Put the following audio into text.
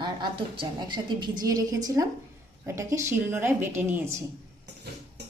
আর আতপ চাল একসাথে ভিজিয়ে রেখেছিলাম, এটাকে শিলনোড়ায় বেটে নিয়েছি।